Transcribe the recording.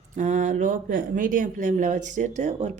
medium ஃப்ளேமில் வச்சுட்டு ஒரு